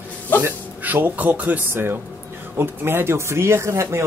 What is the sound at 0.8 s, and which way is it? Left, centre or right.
Speech, right.